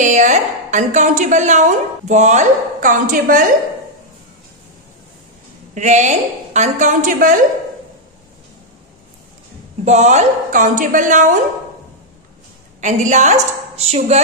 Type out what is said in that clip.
Chair, uncountable noun. Ball, countable. Rain, uncountable. Ball, countable noun. And the last, sugar.